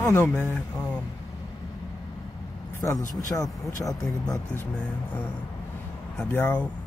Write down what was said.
I don't know, man. Fellas, what y'all think about this, man? Have y'all